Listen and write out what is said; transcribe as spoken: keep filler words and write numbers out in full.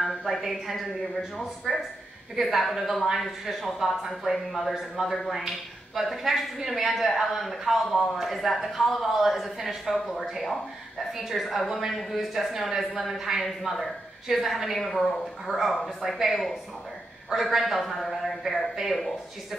Like they intended in the original scripts, because that would have aligned with traditional thoughts on blaming mothers and mother blame. But the connection between Amanda, Ellen, and the Kalevala is that the Kalevala is a Finnish folklore tale that features a woman who's just known as Lemminkainen's mother. She doesn't have a name of her own, her own, just like Beowulf's mother, or the Grendel's mother, rather, in Beowulf. She's